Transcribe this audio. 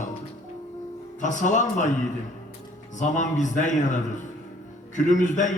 Tasalanma yiğidim. Zaman bizden yanadır. Külümüzden.